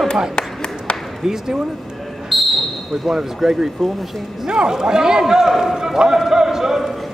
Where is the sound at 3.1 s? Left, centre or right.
Centre.